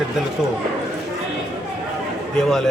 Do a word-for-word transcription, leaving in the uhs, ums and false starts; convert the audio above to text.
శ్రద్ధలతో దేవాలయ.